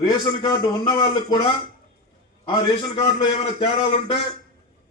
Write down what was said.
Ration card ఉన్న వాళ్ళకు కూడా ఆ రేషన్ కార్డులో ఏమైనా తేడాలు ఉంటే.